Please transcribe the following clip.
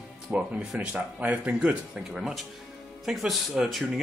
Well, let me finish that. I have been good, thank you very much. Thank you for tuning